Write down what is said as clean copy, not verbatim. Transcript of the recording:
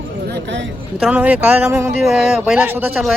मित्रांनो, हे काळ्या डांबऱ्यामध्ये बैला सौदा चालू आहे.